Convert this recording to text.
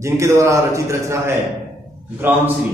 जिनके द्वारा रचित रचना है ग्रामश्री।